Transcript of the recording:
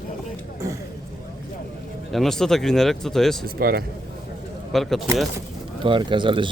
Janusz, co tak winerek? Co to jest? Jest para. Parka czy nie? Parka zależy.